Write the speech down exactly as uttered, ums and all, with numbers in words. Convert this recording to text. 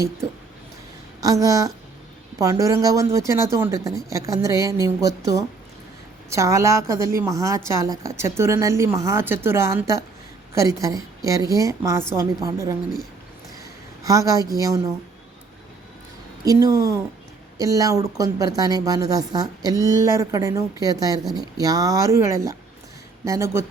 ಇತ್ತು. ಆಗ ಪಾಂಡುರಂಗ ಒಂದು ವಚನ ತೊಗೊಂಡಿರ್ತಾನೆ. ಯಾಕಂದರೆ ನಿಮ್ಗೆ ಗೊತ್ತು, ಚಾಲಾಕದಲ್ಲಿ ಮಹಾಚಾಲಕ, ಚತುರನಲ್ಲಿ ಮಹಾಚತುರ ಅಂತ ಕರೀತಾರೆ ಯಾರಿಗೆ? ಮಹಾಸ್ವಾಮಿ ಪಾಂಡುರಂಗನಿಗೆ. ಹಾಗಾಗಿ ಅವನು ಇನ್ನೂ ಎಲ್ಲ ಹುಡ್ಕೊಂತ ಬರ್ತಾನೆ ಭಾನುದಾಸ. ಎಲ್ಲರ ಕಡೆಯೂ ಕೇಳ್ತಾ ಇರ್ತಾನೆ, ಯಾರೂ ಹೇಳಲ್ಲ ನನಗೆ ಗೊತ್ತು.